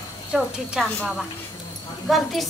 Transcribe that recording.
चौठी चांद बाबा गलती।